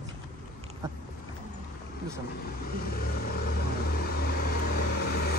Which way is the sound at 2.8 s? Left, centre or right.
Left.